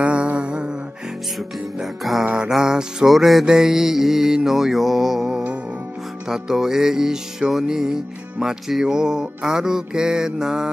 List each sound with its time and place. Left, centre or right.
0.0 s music: centre
1.8 s mantra: centre
2.3 s music: centre
3.4 s mantra: centre
6.2 s music: centre